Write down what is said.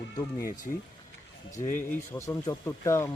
উদ্যোগ নিয়েছি যে এই শ্মশান চত্বরটা।